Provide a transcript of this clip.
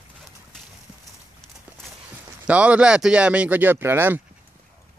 De hallod, lehet, hogy elmegyünk a gyöpre, nem?